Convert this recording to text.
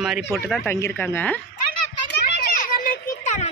மாதிரி போட்டு தான் தங்கியிருக்காங்க.